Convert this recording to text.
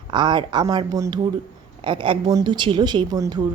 আর আমার বন্ধুর এক বন্ধু ছিল, সেই বন্ধুর।